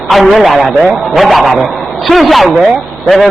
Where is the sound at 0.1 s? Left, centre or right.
Centre.